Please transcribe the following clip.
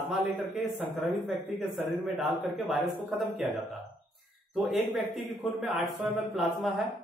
लेकर के संक्रमित व्यक्ति के शरीर में डाल करके वायरस को खत्म किया जाता है। तो एक व्यक्ति के खून में 800 ml plasma है।